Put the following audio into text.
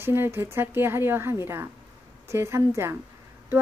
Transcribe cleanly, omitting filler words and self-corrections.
자신을 되찾게 하려 함이라. 제3장.